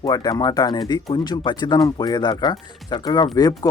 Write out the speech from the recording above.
ఆ టమాటా అనేది కొంచెం పచ్చిదనం పోయేదాకా చక్కగా వేపుకో.